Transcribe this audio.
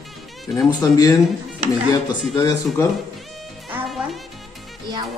Tenemos también media tacita de azúcar. Agua. Y agua.